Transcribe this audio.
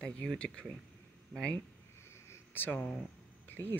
That you decree, right? So please.